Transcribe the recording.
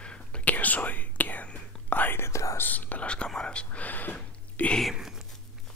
De quién soy, quién hay detrás de las cámaras. Y.